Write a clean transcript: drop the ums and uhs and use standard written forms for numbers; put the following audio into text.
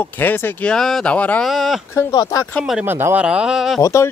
개새끼야 나와라. 큰 거 딱 한 마리만 나와라.